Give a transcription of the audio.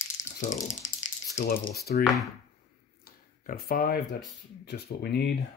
So skill level is 3. Got a 5, that's just what we need.